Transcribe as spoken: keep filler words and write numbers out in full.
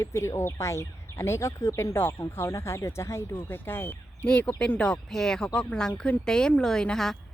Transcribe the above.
ปวิดีโอไป อันนี้ก็คือเป็นดอกของเขานะคะ เดี๋ยวจะให้ดูใกล้ๆ นี่ก็เป็นดอกแพรเขาก็กำลังขึ้นเต็มเลยนะคะ